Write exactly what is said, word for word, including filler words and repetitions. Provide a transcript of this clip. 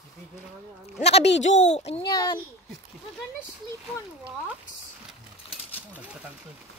Naka-video. Anyan. We're gonna sleep on rocks.